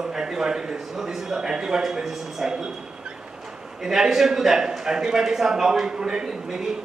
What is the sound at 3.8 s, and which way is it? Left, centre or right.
A man's voice, centre.